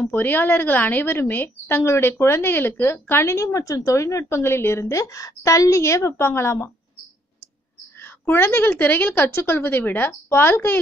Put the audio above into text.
பொறியாளர்கள் அனைவருமே தங்களுடைய குழந்தைகளுக்கு கணினி மற்றும் தொழில்நுட்பங்களில் இருந்து தள்ளியே வைப்பாங்களாமா. குழந்தைகள் திரையில் கற்றுக்கொள்வதை விட வாழ்க்கையில்.